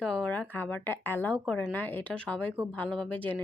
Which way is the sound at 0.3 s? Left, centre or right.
Left.